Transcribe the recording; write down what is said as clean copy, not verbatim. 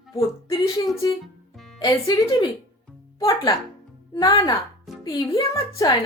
32 ইঞ্চি LCD TV? পটলা, না না, TV আমার চাই না।